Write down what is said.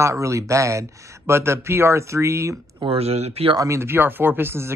Not really bad, but the PR3 or the PR, I mean the PR4 pistons